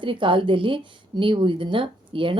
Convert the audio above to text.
ಕಾಲದಲ್ಲಿ ನೀವು ಇದನ್ನು ಎಣ.